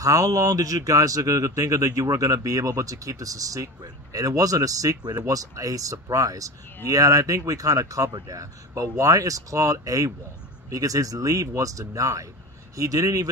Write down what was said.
How long did you guys think that you were gonna be able to keep this a secret? And it wasn't a secret, it was a surprise. Yeah, and I think we kind of covered that. But why is Claude AWOL? Because his leave was denied. He didn't even